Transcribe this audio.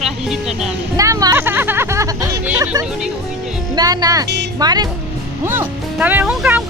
ના, ના, મારે હું તમે શું કામ?